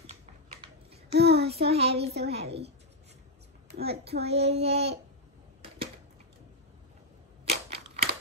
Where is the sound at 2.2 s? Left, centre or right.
Right.